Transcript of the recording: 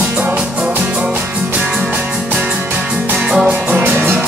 (no speech)